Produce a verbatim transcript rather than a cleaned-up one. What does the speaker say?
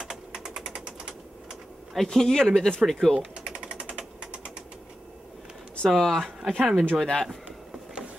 I can't, you gotta admit, that's pretty cool. So, uh, I kind of enjoy that.